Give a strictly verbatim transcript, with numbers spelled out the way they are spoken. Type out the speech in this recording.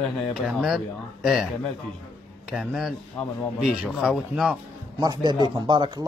كمال إيه. كمال بيجو. كمال بيجو. خاوتنا مرحبا بكم، بارك الله.